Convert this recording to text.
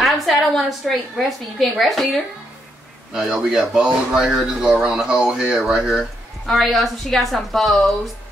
I'm saying I don't want a straight breastfeed. You can't breastfeed her. Now, you all, we got bows right here. Just go around the whole head right here. All right, you all, so she got some bows.